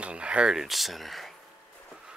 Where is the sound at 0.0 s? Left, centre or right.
Centre.